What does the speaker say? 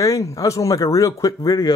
Gang, I just want to make a real quick video.